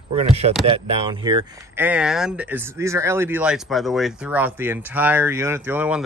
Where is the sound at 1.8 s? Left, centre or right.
Centre.